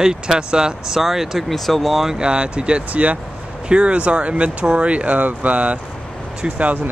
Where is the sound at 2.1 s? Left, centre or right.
Centre.